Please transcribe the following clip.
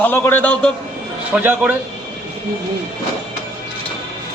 ভালো করে দাও তো, সোজা করে।